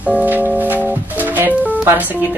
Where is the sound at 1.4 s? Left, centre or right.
Right.